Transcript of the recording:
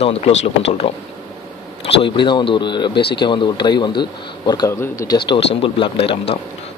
வந்து க்ளோஸ் லூப்னு சொல்கிறோம். ஸோ இப்படி தான் வந்து ஒரு பேசிக்காக வந்து ஒரு டிரைவ் வந்து ஒர்க் ஆகுது. இது ஜஸ்ட் ஒரு simple black diagram தான்.